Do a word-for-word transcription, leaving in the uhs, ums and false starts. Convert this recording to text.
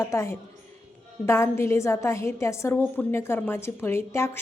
आहेत, दान दिले जात आहे, त्या सर्व पुण्यकर्माची फळे त्या.